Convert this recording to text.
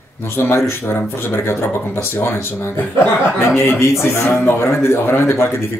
Non sono mai riuscito, forse perché ho troppa compassione, insomma, anche nei miei vizi, ma ho veramente qualche difficoltà.